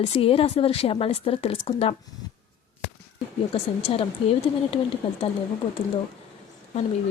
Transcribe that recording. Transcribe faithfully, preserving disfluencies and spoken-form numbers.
కలిసి ఏ రాశి వారికి క్షేమాలు ఇస్తారో తెలుసుకుందాం. ఈ యొక్క సంచారం ఏ విధమైనటువంటి ఫలితాలను ఇవ్వబోతుందో మనం ఈ.